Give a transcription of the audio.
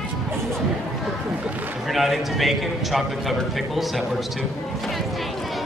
If you're not into bacon, chocolate-covered pickles, that works too.